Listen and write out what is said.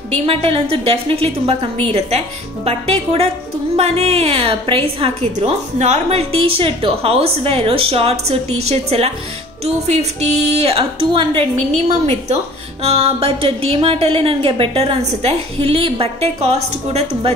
ಡಿಮಾರ್ಟಲ್ಲಂತೂ definitely ತುಂಬ ಕಮ್ಮಿ ಇರುತ್ತೆ. ಬಟ್ಟೆ ಕೂಡ ತುಂಬಾ ಪ್ರೈಸ್ ಹಾಕಿದ್ರು. Normal T shirt, house wear, shorts, T shirts ಎಲ್ಲ 250, 200 ಮಿನಿಮಮ್ ಇತ್ತು. ಬಟ್ ಡಿಮಾರ್ಟಲ್ಲೇ ನನಗೆ ಬೆಟರ್ ಅನಿಸುತ್ತೆ. ಇಲ್ಲಿ ಬಟ್ಟೆ ಕಾಸ್ಟ್ ಕೂಡ ತುಂಬ.